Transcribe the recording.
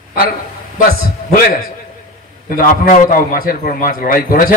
আর বাস ভুলে গেছে। কিন্তু আপনারাও তাও মাসের পর মাস লড়াই করেছেন।